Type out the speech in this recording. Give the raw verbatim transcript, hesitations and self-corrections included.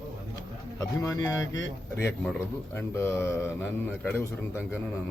ಅಭಿಮಾನಿಯಾಗಿ react ಮಾಡಿರೋದು. And ನನ್ನ ಕಡೆ ಉಸಿರಿನ ತನಕನೂ ನಾನು.